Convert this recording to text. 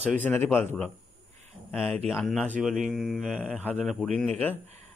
විස නැති පළතුරක්. ඉතින් අන්නාසි වලින් හදන පුඩින් එක.